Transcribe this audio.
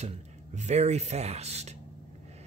Very fast.